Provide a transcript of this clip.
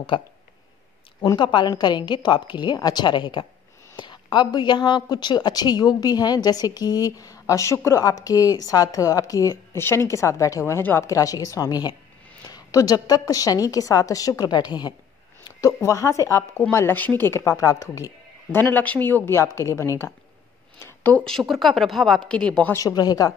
होगा, उनका पालन करेंगे तो आपके लिए अच्छा रहेगा। अब यहाँ कुछ अच्छे योग भी हैं, जैसे कि शुक्र आपके साथ, आपकी शनि के साथ बैठे हुए हैं जो आपकी राशि के स्वामी हैं। तो जब तक शनि के साथ शुक्र बैठे हैं तो वहाँ से आपको माँ लक्ष्मी की कृपा प्राप्त होगी। धन लक्ष्मी योग भी आपके लिए बनेगा। तो शुक्र का प्रभाव आपके लिए बहुत शुभ रहेगा।